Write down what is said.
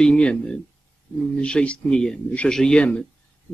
Przyjmiemy, że istniejemy, że żyjemy.